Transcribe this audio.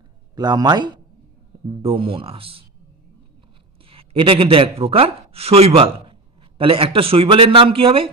Chlamydomonas, এটা কিন্তু এক প্রকার শৈবাল। তাহলে একটা শৈবালের নাম কি হবে?